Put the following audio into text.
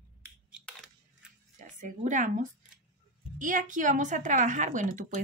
Ya aseguramos. Y aquí vamos a trabajar, bueno, tú puedes